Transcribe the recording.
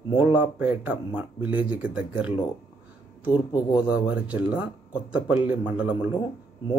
మూలాపేట విలేజ్కి దగ్గరలో తూర్పుగోదావరి జిల్లా కొత్తపల్లి మండలంలో.